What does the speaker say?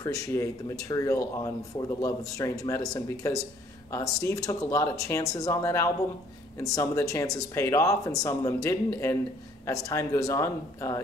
Appreciate the material on For the Love of Strange Medicine because Steve took a lot of chances on that album, and some of the chances paid off and some of them didn't. And as time goes on,